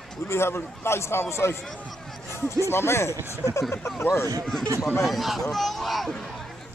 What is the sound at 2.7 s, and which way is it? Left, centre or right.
A man's voice, left.